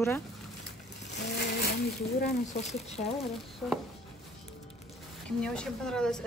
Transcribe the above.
La misura non so se c'è adesso. Мне очень понравилось.